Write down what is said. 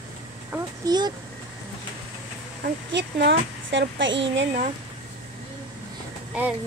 Ang cute. Ang cute, no? Sarap kainin, no? And